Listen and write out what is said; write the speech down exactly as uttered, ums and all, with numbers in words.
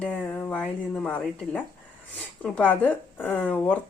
വായിൽ നിന്ന് മാറിയിട്ടില്ല. അപ്പോൾ അത് ഓർത്ത്.